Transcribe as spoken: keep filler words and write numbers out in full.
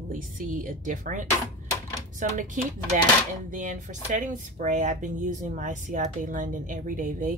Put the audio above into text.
See a difference. So I'm gonna keep that. And then for setting spray, I've been using my Ciate London Everyday